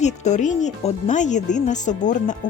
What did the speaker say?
Вікторині одна єдина соборна.